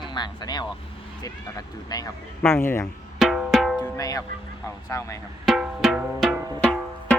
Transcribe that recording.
หมั่งสแนลออกเสร็จแล้วก็จูดไม้ครับ มั่งเฮ็ดหยัง จูดไม้ครับเอาเศร้าไม้ครับ โอ้